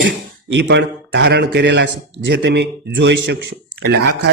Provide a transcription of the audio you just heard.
એ પણ ધારણ કરેલા છે, જે તમે જોઈ શકશો. એટલે આખા.